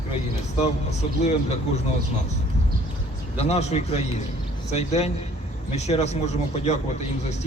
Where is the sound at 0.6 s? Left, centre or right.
Centre.